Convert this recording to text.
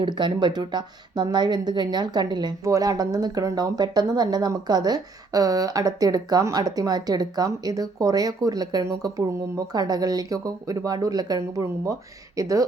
എടുക്കാനും പറ്റും കേട്ടോ. നന്നായി വെന്ത് കഴിഞ്ഞാൽ കണ്ടില്ലേ, പോലെ അടന്ന് നിൽക്കണുണ്ടാവും. പെട്ടെന്ന് തന്നെ നമുക്കത് അടത്തിയെടുക്കാം, അടത്തി മാറ്റിയെടുക്കാം. ഇത് കുറേയൊക്കെ ഉരുളക്കിഴങ്ങൊക്കെ പുഴുങ്ങുമ്പോൾ, കടകളിലേക്കൊക്കെ ഒരുപാട് ഉരുളക്കിഴങ്ങ് പുഴുങ്ങുമ്പോൾ ഇത്